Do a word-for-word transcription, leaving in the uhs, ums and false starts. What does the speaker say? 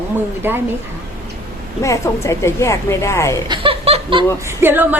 มือได้ไหมคะ แม่สงสัยจะแยกไม่ได้ หนู เดี๋ยวเรามา